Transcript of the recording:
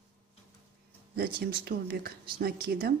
Затем столбик с накидом.